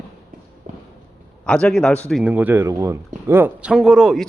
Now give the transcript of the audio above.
아작이 날 수도 있는 거죠, 여러분. 참고로 이